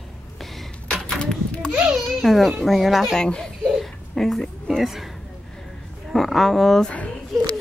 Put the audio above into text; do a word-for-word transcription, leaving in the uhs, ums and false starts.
Doesn't bring nothing. There's these more owls.